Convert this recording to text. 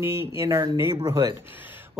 In our neighborhood.